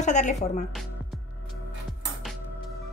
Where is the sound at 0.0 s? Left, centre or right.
Left.